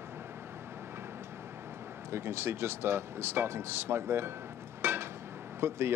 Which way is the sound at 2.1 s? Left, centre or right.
Right.